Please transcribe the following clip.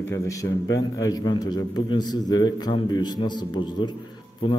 Kardeşlerim, ben Ercüment Hoca. Bugün sizlere kan büyüsü nasıl bozulur, buna